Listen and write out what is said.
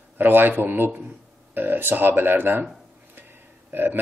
Rəvayət olunub sahabələrdən.